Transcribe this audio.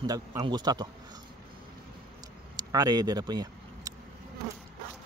Dar am gustat-o. Are iederă pe ea.